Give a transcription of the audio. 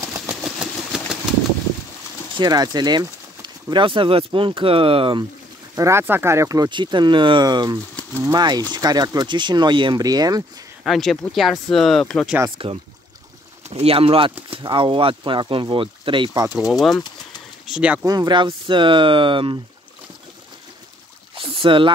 Și rațele. Vreau să vă spun că rața care a clocit în mai și care a clocit și în noiembrie a început iar să clocească. I-am luat, au ouat până acum vreo 3-4 ouă și de acum vreau să